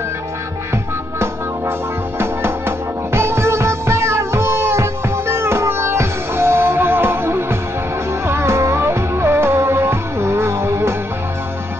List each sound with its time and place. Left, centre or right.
2.1 s music: right